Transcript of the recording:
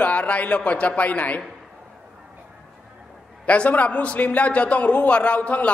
อะไรแล้วก็จะไปไหน แต่สำหรับมุสลิมแล้วจะต้องรู้ว่าเราทั้งหล